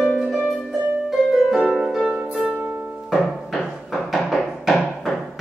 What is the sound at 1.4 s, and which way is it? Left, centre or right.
Harp, centre.